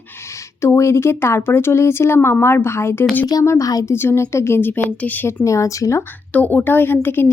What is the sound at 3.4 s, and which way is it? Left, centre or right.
Speech, left.